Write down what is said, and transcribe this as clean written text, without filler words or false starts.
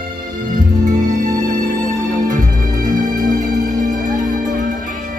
(no speech)